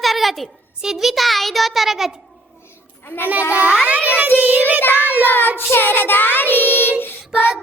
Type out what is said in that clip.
తరగతి. సిద్విత 5వ తరగతి. అణగారిన జీవితాల్లో అక్షరదారి.